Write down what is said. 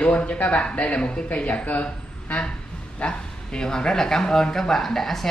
Luôn cho các bạn, đây là một cái cây giả cơ ha. Đó, thì Hoàng rất là cảm ơn các bạn đã xem.